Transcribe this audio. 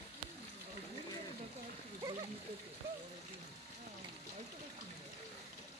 あ、ゴリラがまた入ってる芸人いたって、お笑い芸人。あいつ入ってんのか。